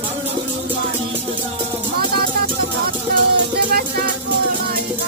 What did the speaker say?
ماتا تت مت دوے چار کول آئی۔